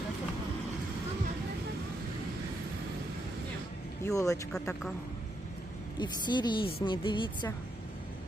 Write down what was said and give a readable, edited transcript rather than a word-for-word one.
Йолочка така. І всі різні, дивіться.